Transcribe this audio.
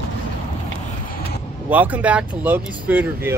Welcome back to Loggie's Food Review.